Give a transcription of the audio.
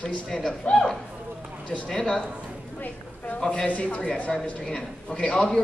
Please stand up for a moment. Just stand up. Okay, I see three. I saw Mr. Hand. Okay, all of you.